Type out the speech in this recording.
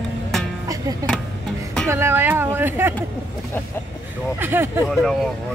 No le vayas a joder. No, no le voy a joder.